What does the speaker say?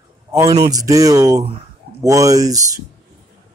Arnold's deal was